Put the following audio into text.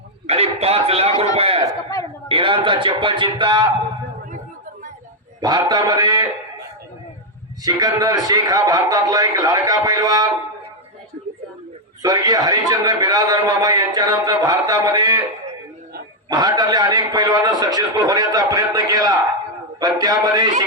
आणि 5 लाख रुपये. इराणचा चप्पल चित्ता. भारतामध्ये सिकंदर शेख हा भारतातला एक लाडका पैलवान. स्वर्गीय हरिश्चंद्र बिरादर मामा यांच्यानंतर भारतामध्ये महाराष्ट्रातल्या अनेक पैलवानांना सक्सेसफुल होण्याचा प्रयत्न केला, पण त्यामध्ये.